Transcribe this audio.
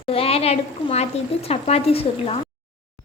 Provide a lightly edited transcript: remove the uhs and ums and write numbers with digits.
வேறு அடுப்புக்கு மாற்றிட்டு சப்பாத்தி சுடலாம்.